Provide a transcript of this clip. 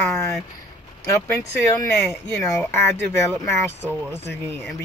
Up until now, you know, I developed mouth sores again.